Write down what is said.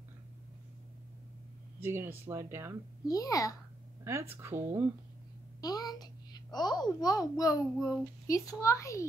Is he going to slide down? Yeah. That's cool. And, oh, whoa, whoa, whoa. He's sliding.